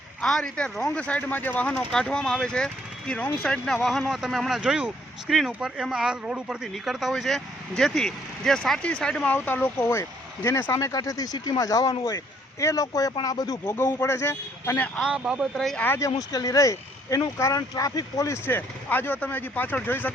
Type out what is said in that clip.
આ રીતે રોંગ સાઈડમાં જે વાહનો કાઢવામાં આવે છે, એ રોંગ સાઈડના વાહનો તમે હમણાં જોયું સ્ક્રીન ઉપર, એમ આ રોડ ઉપરથી નીકળતા હોય છે. જેથી જે સાચી સાઈડમાં આવતા લોકો હોય, જેને સામે કાંઠેથી સિટીમાં જવાનું હોય, એ લોકોએ પણ આ બધું ભોગવવું પડે છે. અને આ બાબત રહી, આ જે મુશ્કેલી રહી, એનું કારણ ટ્રાફિક પોલીસ છે. આ જો તમે હજી પાછળ જોઈ શકો.